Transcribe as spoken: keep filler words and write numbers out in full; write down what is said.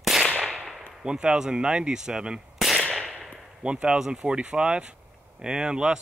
one thousand ninety-seven, one thousand forty-five, and last